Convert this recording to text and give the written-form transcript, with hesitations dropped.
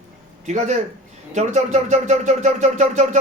ঠিক আছে? চড় চড় চড় চড় চড় চড় চড় চড় চড় চড়।